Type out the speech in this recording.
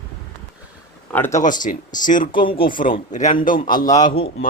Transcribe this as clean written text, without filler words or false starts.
അടുത്ത ക്വസ്റ്റ്യൻ, ശിർക്കും കുഫ്റും രണ്ടും അള്ളാഹു.